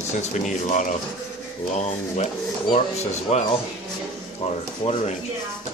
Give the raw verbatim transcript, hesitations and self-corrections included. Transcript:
Since we need a lot of long wet warps as well, our quarter inch.